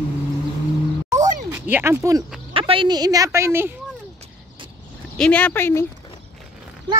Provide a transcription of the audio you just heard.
Ya ampun, apa ini? Ini apa ini? Ini apa ini?